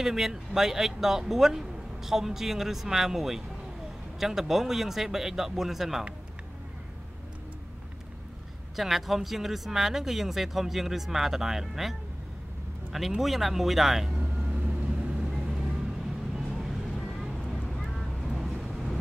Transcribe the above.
វាមាន 3x ដក4ធំជាងឬស្មើ1អញ្ចឹងដំបូងគឺយើងសេ 3x ដក4នឹងសិនមកអញ្ចឹងអាធំជាងឬស្មើហ្នឹងគឺយើងសេធំជាងឬស្មើដដែលណាអានេះ1យើងដាក់1ដែរ។